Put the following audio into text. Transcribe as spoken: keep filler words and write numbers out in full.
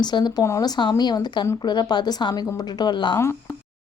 வந்து போனாலும் சாமியை வந்து கண் குளிர பார்த்து சாமி கும்பிட்டுட்டு வரலாம்.